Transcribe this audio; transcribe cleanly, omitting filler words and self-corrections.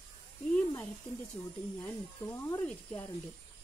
ഈ മരത്തിന്റെ ചുവട്ടിൽ ഞാൻ മിക്കവാറും ഇരിക്കാറുണ്ട്.